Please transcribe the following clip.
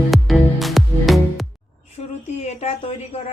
শুরুতেই এটা তৈরি করার।